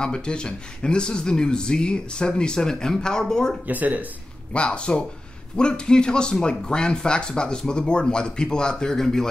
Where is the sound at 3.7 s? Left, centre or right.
Right.